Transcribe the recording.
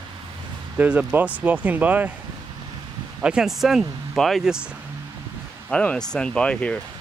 There's a bus walking by. I can stand by this. I don't want to stand by here.